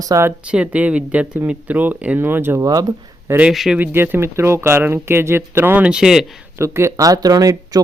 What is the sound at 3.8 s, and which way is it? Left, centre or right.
Speech, right.